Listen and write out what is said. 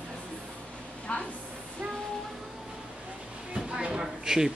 Nice. Cheap.